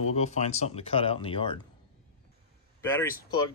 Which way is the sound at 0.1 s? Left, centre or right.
Centre.